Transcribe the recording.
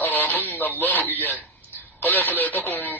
أراهن الله إياه. قال: فلا تكن.